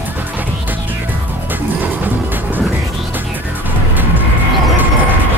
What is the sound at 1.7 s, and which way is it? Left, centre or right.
Music, right.